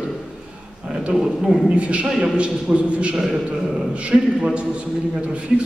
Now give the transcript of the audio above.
А это вот, ну, не фишай, я обычно использую фишай, это ширик 28 мм фикс.